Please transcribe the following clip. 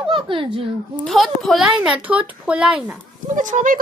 ঠোঁট ফোলাই না, ঠোঁট ফোলাই না। সবাই।